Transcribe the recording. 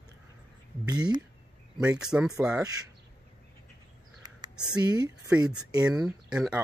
B makes them flash. C fades in and out.